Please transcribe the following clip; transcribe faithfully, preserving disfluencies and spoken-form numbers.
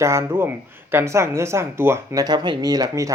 การร่วมกันสร้างเนื้อสร้างตัวนะครับให้มีหลักมีฐาน